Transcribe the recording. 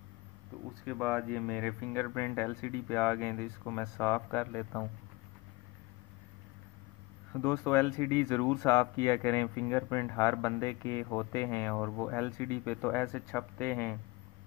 तो उसके बाद ये मेरे फिंगरप्रिंट LCD पे आ गए, तो इसको मैं साफ़ कर लेता हूँ। दोस्तों LCD ज़रूर साफ़ किया करें, फिंगरप्रिंट हर बंदे के होते हैं और वो LCD पे तो ऐसे छपते हैं।